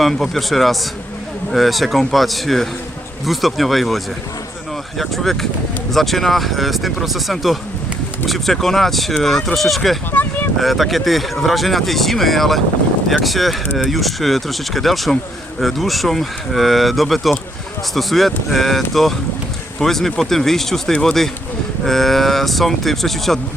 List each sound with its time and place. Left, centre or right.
0.0 s speech: centre
10.1 s a sound: left
10.6 s speech: centre